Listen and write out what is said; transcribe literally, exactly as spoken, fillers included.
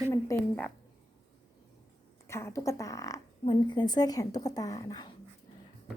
ที่มันเป็นแบบ ขาตุ๊กตาเหมือนเขินเสื้อแขนตุ๊กตาเนาะ